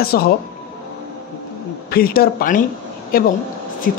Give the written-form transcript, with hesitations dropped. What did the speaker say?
ସହ ଫିଲ୍ଟର ପାଣି ଏବଂ ଶୀତ।